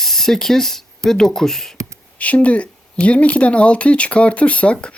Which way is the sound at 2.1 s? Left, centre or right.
Left.